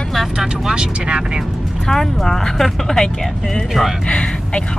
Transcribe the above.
Left onto Washington Avenue. Turn left. I can't. Try it. I can't.